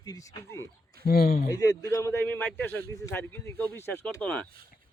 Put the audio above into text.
30 KG. এই যে দূরের মধ্যে আমি মাইটটা দিছি 4 কেজি, কেউ বিশ্বাস করতো না।